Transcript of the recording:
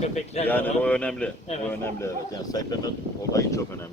Yani Köpekler de var. o önemli. Evet. O önemli, evet. Yani sahiplenme olayı çok önemli.